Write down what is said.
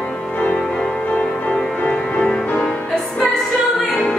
Especially.